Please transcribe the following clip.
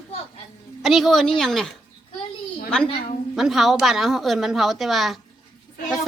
อันนี้เขาเอิ้นนี่ยังเนี่ย มันเผาบ้านเอาเอิ้นมันเผาแต่ว่า ภาษ